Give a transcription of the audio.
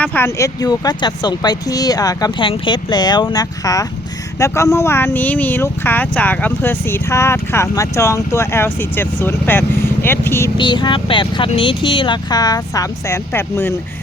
5000 SU ก็จัดส่งไปที่กำแพงเพชรแล้วนะคะ แล้วก็เมื่อวานนี้มีลูกค้าจากอำเภอศรีธาตุค่ะ มาจองตัว L4708 SP ปี 58 คันนี้ที่ราคา 380,000